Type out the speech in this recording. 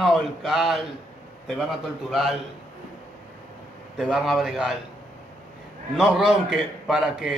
Ahorcar, te van a torturar, te van a bregar. No ronque para que